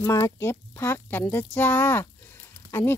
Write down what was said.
มาเก็บผักกั๋นเด้อจ้า อันนี้